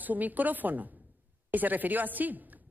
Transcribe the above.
Su micrófono y se refirió así.